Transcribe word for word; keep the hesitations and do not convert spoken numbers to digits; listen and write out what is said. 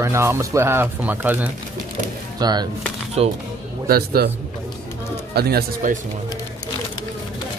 Right now, I'm gonna split half for my cousin. Sorry, so that's the, I think that's the spicy one.